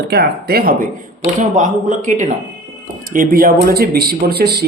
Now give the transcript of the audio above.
আঁকতে হবে। প্রথমে বাহুগুলো কেটে নাও। এবি যা বলেছে, বিসি বলেছে, সি।